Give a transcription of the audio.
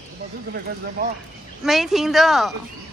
没听懂。